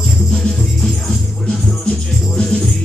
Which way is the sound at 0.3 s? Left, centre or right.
Centre.